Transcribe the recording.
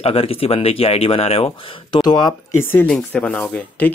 अगर किसी बंदे की आईडी बना रहे हो तो आप इसी लिंक से बनाओगे, ठीक।